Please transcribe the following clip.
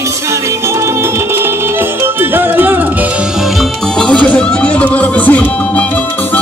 Y ahora, y ahora. Con mucho sentimiento, claro que sí.